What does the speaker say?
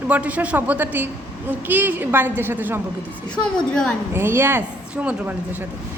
বটেশ্বর সভ্যতাটি কি বাণিজ্যের সাথে সম্পর্কিত ছিল? সমুদ্র বাণিজ্য। ইয়েস, সমুদ্র বাণিজ্যের সাথে।